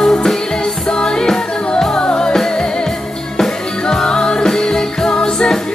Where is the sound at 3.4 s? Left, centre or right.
Centre.